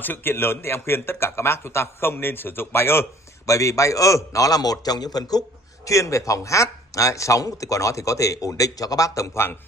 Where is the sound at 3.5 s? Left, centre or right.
Left.